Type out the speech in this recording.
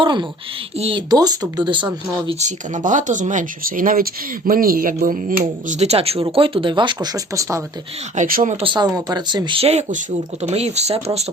І доступ до десантного відсіка набагато зменшився. І навіть мені, якби, ну, з дитячою рукою туди важко щось поставити. А якщо ми поставимо перед цим ще якусь фігурку, то ми її все просто.